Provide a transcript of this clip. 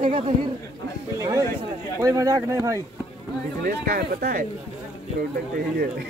तो फिर कोई मजाक नहीं भाई। बिजनेस का है पता है, प्रोडक्ट यही है।